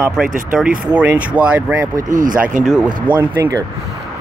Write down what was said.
Operate this 34-inch wide ramp with ease. I can do it with one finger.